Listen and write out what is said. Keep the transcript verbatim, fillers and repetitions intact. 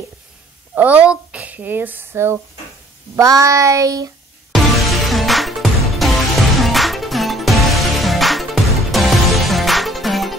Okay, so bye.